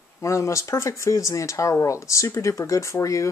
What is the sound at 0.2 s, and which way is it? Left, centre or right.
Speech, left.